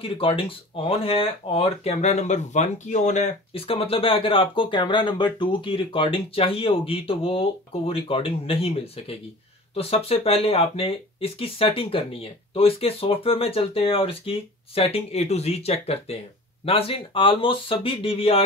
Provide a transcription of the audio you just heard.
की recordings on है और कैमरा नंबर 1 की ऑन है। इसका मतलब है अगर आपको कैमरा नंबर 2 की रिकॉर्डिंग चाहिए होगी तो वो आपको वो रिकॉर्डिंग नहीं मिल सकेगी। तो सबसे पहले आपने इसकी सेटिंग करनी है। तो इसके सॉफ्टवेयर में चलते हैं और इसकी setting A to Z check करते हैं। नाजरीन, ऑलमोस्ट सभी DVR